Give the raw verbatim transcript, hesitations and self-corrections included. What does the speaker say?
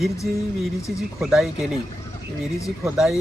विहीर जी विहिरीची जी खोदाई केली, विहिरीची खोदाई.